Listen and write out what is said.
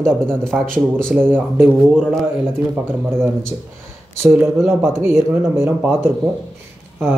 அப்படி தான் அந்த ஃபேக்சுவல் ஒரு சிலது அப்படியே ஓவராலாக எல்லாத்தையுமே பார்க்குற மாதிரி தான் இருந்துச்சு. ஸோ இதில் இருக்கிறதெல்லாம் பார்த்துங்க, ஏற்கனவே நம்ம இதெல்லாம் பார்த்துருப்போம்.